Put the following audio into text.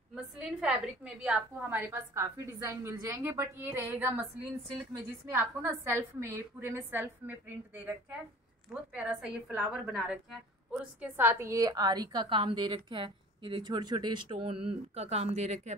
Muslin fabric में भी आपको हमारे पास काफ़ी डिज़ाइन मिल जाएंगे, बट ये रहेगा मसलिन सिल्क में, जिसमें आपको ना सेल्फ में, पूरे में सेल्फ में प्रिंट दे रखा है। बहुत प्यारा सा ये फ्लावर बना रखा है और उसके साथ ये आरी का काम दे रखा है, ये छोटे छोटे स्टोन का काम दे रखा है।